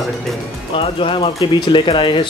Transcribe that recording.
सकते हैं। आज जो है हम आपके बीच लेकर आए हैं।